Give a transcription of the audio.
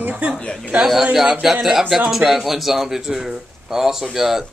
Yeah, you Yeah, I've got the traveling zombie too. I also got.